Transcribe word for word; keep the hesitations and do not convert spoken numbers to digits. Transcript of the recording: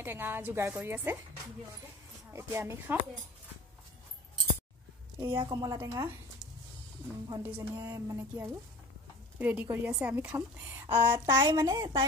টেঙা যোগাৰ কৰি আছে, এতিয়া আমি খাওঁ। এয়া কমলা টেঙা ভণ্টিজনীয়ে মানে কি আৰু ৰেডি কৰি আছে, আমি খাম। তাই মানে তাই।